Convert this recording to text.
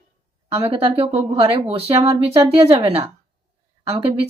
আমাকে তার কেউ ঘরে বসে আমার বিচার দিয়ে যাবে না। আমাকে।